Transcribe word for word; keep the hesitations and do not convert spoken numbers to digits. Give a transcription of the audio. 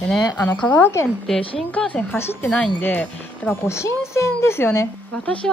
でね、あの香川県って新幹線走ってないんで、やっぱこう新鮮ですよね。私は。